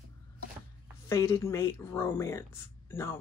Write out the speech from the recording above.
Fated Mate romance novel.